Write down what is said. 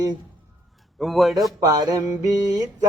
वड पारंबीचा.